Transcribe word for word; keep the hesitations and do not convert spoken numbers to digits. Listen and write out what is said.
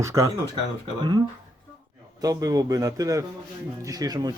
Nóżka. I nóżka, nóżka, tak. Mhm. To byłoby na tyle w dzisiejszym odcinku.